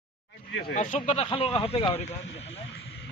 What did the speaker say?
আৰু চবকেইটা খালৰ কাষতে গাহৰি ফাৰ্ম দেখা নাই।